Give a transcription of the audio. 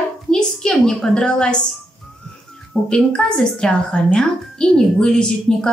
ни с кем не подралась. У пенька застрял хомяк и не вылезет никак.